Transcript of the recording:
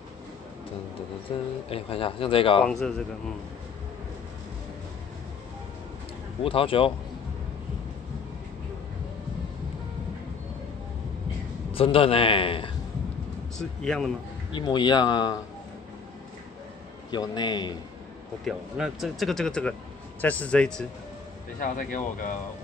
噔噔噔噔，哎，看一下，像这个。黄色这个，嗯。葡萄酒，真的呢，是一样的吗？一模一样啊，有呢。好屌！那这个，再试这一支。等一下，我再给我个。